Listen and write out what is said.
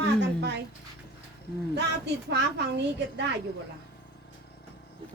ว่ากันไป ถ้าเอาติดฝาฝั่งนี้ก็ได้อยู่บ่ล่ะ